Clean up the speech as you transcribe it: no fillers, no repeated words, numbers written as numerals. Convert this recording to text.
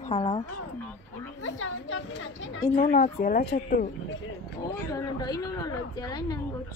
Hello. Ít nó chỉ là cho tụ. Ôi, rồi ít nó là chỉ lấy.